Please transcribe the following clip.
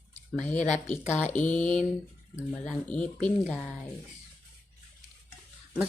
Mahirap ikain ng walang ipin, guys.